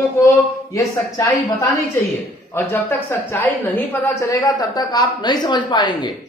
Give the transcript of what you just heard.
को ये सच्चाई बतानी चाहिए और जब तक सच्चाई नहीं पता चलेगा तब तक आप नहीं समझ पाएंगे।